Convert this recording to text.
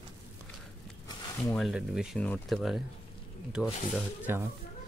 মোবাইলটা একটু বেশি নড়তে পারে, একটু অসুবিধা হচ্ছে আমার।